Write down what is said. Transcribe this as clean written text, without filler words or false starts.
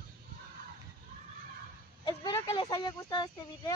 Espero que les haya gustado este video.